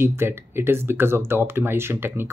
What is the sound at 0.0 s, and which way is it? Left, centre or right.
Speech, right.